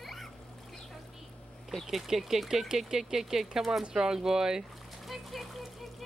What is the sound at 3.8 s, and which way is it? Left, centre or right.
Speech, right.